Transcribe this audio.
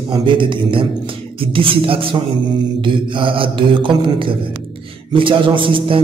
Embedded in them. It decides action at the component level. Multi-agent system.